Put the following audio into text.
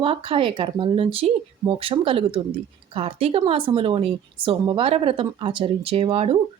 వాక్కాయ కర్మల నుంచి మోక్షం కలుగుతుంది. కార్తీక మాసములోని సోమవార వ్రతం ఆచరించేవాడు.